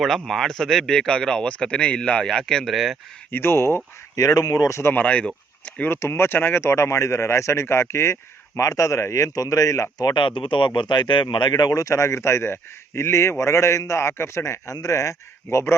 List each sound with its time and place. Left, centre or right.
0.3 s speech: centre
3.3 s speech: left
4.1 s speech: left
4.8 s speech: left
5.9 s speech: left
10.2 s speech: left